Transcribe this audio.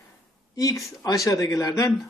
X aşağıdakilerden